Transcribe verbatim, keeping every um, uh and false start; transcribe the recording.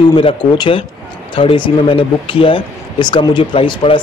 मेरा कोच है, third AC में मैंने बुक किया है। इसका मुझे प्राइस पड़ा।